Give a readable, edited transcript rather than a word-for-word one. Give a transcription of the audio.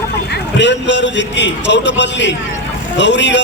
ప్రేమ్ గారు జక్కి, చౌటపల్లి గౌరీ.